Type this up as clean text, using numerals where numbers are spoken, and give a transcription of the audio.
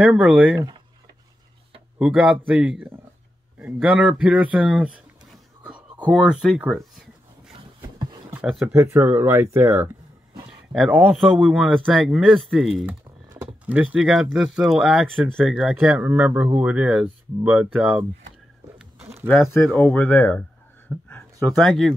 Kimberly, who got the Gunnar Peterson's Core Secrets. That's a picture of it right there. And also we want to thank Misty. Misty got this little action figure. I can't remember who it is, but that's it over there. So thank you.